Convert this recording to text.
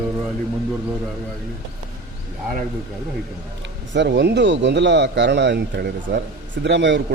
ಅಲ್ಲಿ ಮುಂದುವರೆದವರು ಯಾರು ಆಗಲಿ, ಯಾರಾಗಬೇಕಾದ್ರೂ high command. Sir, ಒಂದು ಗೊಂದಲ ಕಾರಣ ಅಂತ ಹೇಳಿದ್ರೆ ಸರ್, ಸಿದ್ದರಾಮಯ್ಯ ಅವರು.